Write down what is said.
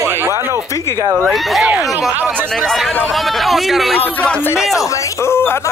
Well, I know Fika got a lake. Hey, I was just gonna say, I know Mama Jones got a lake. He needs some milk. Ooh, I